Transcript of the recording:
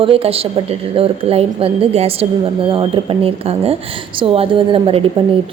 ரொம்பவே கஷ்டப்பட்டுட்டு இருந்த ஒரு கிளைண்ட் வந்து கேஸ் ட்ரபிள் மருந்து வந்து ஆர்டர் பண்ணியிருக்காங்க. ஸோ அது வந்து நம்ம ரெடி பண்ணிட்டு.